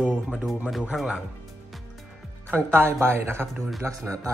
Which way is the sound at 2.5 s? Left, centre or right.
Right.